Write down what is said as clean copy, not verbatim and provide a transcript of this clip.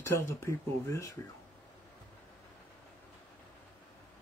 Tell the people of Israel.